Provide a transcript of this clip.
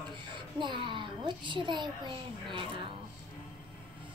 Now, what should I wear now?